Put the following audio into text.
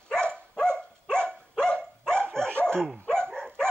Coś tu.